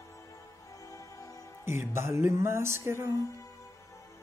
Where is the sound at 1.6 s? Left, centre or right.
Right.